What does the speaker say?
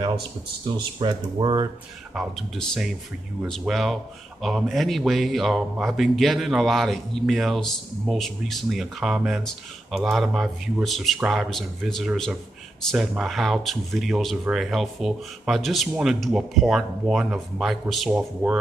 Else, but still spread the word. I'll do the same for you as well. Anyway, I've been getting a lot of emails most recently and comments. A lot of my viewers, subscribers, and visitors have said my how-to videos are very helpful. But I just want to do a part one of Microsoft Word.